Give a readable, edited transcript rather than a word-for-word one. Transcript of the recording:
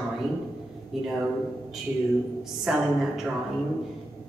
You know, to selling that drawing.